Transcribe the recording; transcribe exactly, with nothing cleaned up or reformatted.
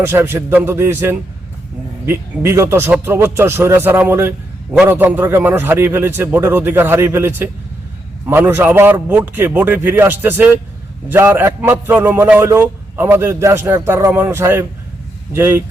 সাহেব সিদ্ধান্ত দিয়েছেন, বিগত সতেরো বছর স্বৈরাচার আমলে গণতন্ত্রকে মানুষ হারিয়ে ফেলেছে, ভোটের অধিকার হারিয়ে ফেলেছে। মানুষ আবার ভোটকে ভোটে ফিরে আসতেছে, যার একমাত্র নমুনা হলো আমাদের দেশ নায়ক তারেক রহমান সাহেব যেই।